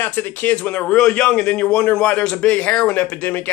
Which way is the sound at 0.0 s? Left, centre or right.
Left.